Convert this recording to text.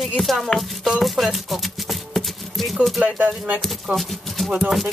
Guisamos todo fresco. We cook like that in Mexico with all the